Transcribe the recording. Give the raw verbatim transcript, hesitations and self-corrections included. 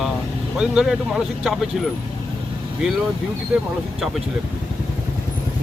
কদিন ধরে একটু মানসিক চাপে ছিলেন, বিএলও ডিউটিতে মানসিক চাপে ছিল একটু।